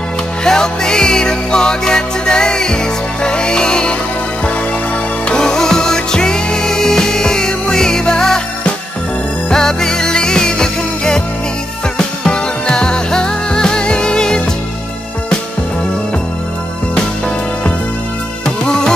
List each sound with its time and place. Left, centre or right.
0.4 s music: centre
5.3 s music: centre
9.5 s music: centre
18.7 s music: centre